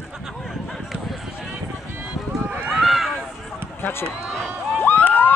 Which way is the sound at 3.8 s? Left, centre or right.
Left.